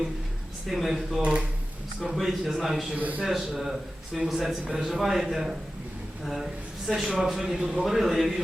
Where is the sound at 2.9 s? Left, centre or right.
Right.